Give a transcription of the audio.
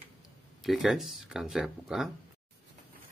Oke guys, akan saya buka.